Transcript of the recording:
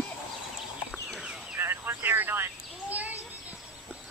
Good. What's Sarah doing?